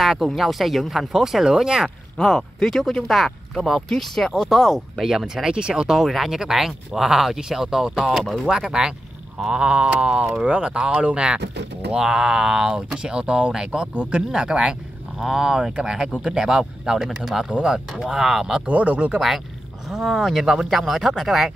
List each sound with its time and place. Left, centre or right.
0.0 s a sound: centre
0.4 s speech: centre
2.2 s speech: centre
17.5 s speech: right
17.7 s speech: centre
18.7 s speech: right
19.1 s speech: centre